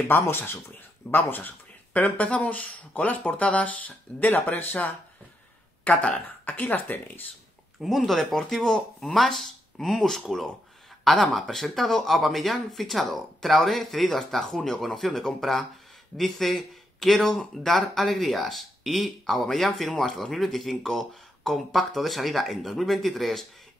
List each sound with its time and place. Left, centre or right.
0.1 s speech: left
2.0 s speech: left
7.8 s speech: centre